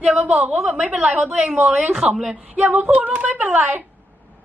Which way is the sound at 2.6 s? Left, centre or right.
Right.